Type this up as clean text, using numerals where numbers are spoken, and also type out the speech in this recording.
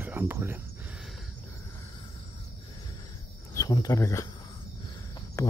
안 풀려. 손잡이가.